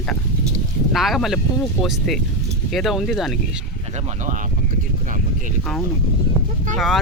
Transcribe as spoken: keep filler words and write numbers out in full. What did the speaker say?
నాగమల్లె పువ్వు కోస్తే ఏదో ఉంది దానికి. అదే మనం ఆ పక్క తిరుకుని ఆ పక్క వెళ్ళి. అవును. కారు.